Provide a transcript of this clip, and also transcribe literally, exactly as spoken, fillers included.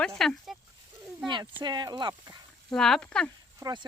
Ося? Ні, це лапка. Лапка? Фрося.